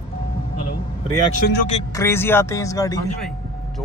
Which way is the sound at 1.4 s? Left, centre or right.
Left.